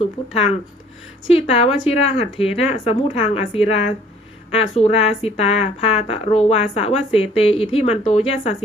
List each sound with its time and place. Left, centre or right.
1.3 s speech: left